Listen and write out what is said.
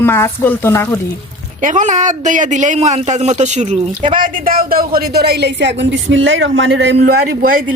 মাছ গলতো না করি। এখন আত ধইয়া দিলাইমু আন্দাজ মতো শুরু। এবায়দি দাউ দাউ করি ধরাইলাইছি আগুন। বিসমিল্লাহির রহমানির রহিম। লুয়ারি বুয়াই।